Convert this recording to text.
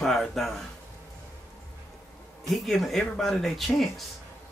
Empire dying. He giving everybody their chance.